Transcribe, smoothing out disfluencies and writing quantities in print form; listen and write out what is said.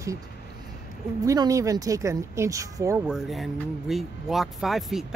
We don't even take an inch forward, and we walk 5 feet.